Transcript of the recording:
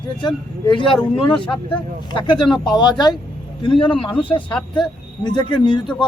দিয়েছেন এরিয়ার উন্নয়নের স্বার্থে, তাকে যেন পাওয়া যায়, তিনি যেন মানুষের স্বার্থে নিজেকে নিয়োজিত।